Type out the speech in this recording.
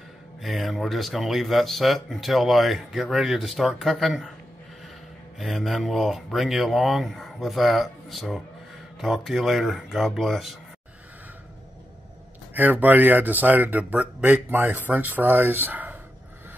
And we're just going to leave that set until I get ready to start cooking. And then we'll bring you along with that. So talk to you later. God bless. Hey everybody, I decided to bake my French fries.